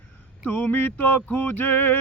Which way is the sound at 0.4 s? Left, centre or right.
Left.